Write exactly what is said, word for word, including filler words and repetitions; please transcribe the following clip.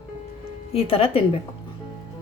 ಈ ಥರ ತಿನ್ನಬೇಕು.